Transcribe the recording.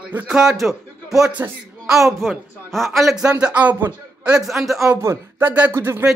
Ricciardo, Bottas, Albon, Alexander Albon, Alexander Albon. That guy could have made.